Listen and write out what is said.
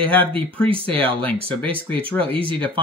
They have the pre-sale link, so basically it's real easy to find.